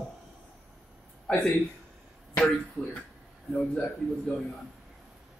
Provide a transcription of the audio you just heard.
I think, very clear. I know exactly what's going on.